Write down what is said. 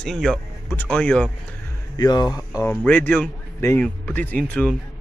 Put on your radio, then you put it into.